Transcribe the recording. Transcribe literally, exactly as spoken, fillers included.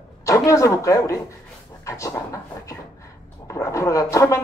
정면에서 볼까요, 우리? 같이 봤나? 이렇게. 앞으로, 앞으로 가 처음에는.